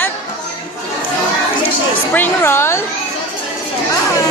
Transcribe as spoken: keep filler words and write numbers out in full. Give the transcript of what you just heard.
Spring roll.